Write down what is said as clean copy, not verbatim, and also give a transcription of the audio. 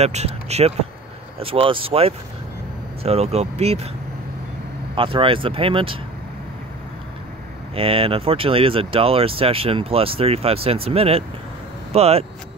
Accept chip as well as swipe. So it'll go beep, authorize the payment. And unfortunately it is $1 a session plus 35 cents a minute, but